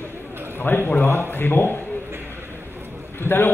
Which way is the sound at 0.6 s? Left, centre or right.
Left.